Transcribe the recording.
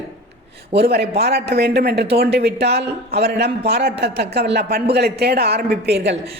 ஒருவரை பாராட்ட வேண்டும் என்று தோன்றிவிட்டால் அவரிடம் பாராட்டத்தக்க பண்புகளை தேட ஆரம்பிப்பீர்கள்.